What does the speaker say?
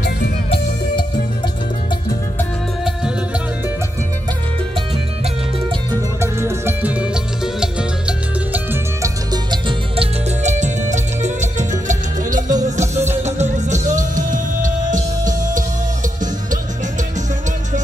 El animal. La batería sin control, sí señor. Bailando, gozando, bailando, gozando. Vuelta, vuelta, vuelta.